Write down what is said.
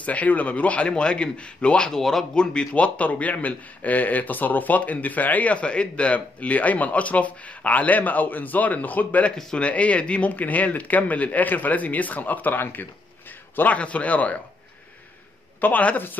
الساحلي، ولما بيروح عليه مهاجم لوحده وراه الجون بيتوتر وبيعمل تصرفات اندفاعيه، فادى لايمن أشرف علامة أو انذار ان خد بالك الثنائية دي ممكن هي اللي تكمل للآخر، فلازم يسخن أكتر عن كده. بصراحة كانت ثنائية رائعة. طبعا هدف.